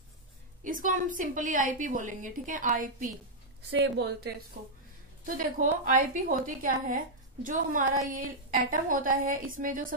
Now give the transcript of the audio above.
इसको हम simply IP बोलेंगे, ठीक है, आईपी से बोलते हैं इसको। तो देखो आईपी होती क्या है, जो हमारा ये एटम होता है इसमें जो